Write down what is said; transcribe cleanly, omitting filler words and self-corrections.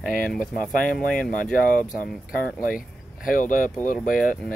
And with my family and my jobs, I'm currently held up a little bit, and